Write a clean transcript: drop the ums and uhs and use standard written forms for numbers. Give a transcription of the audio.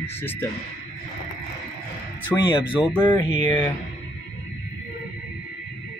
System. Twin absorber here.